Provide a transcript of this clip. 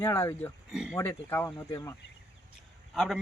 મેળ આવી ગયો મોઢેથી ખાવાનું હતું એમાં. આપણે.